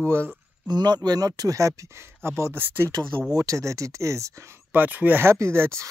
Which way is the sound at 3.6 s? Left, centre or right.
Right.